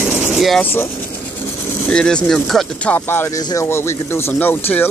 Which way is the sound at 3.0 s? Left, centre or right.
Left.